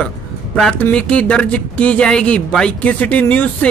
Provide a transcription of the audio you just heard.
प्राथमिकी दर्ज की जाएगी। बाइकी सिटी न्यूज से।